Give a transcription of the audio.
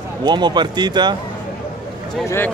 Uomo partita?